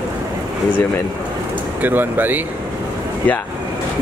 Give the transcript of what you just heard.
Zoom in. Good one, buddy. Yeah.